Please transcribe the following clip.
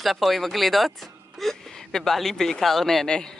פה עם הגלידות, ובעלי בעיקר נהנה.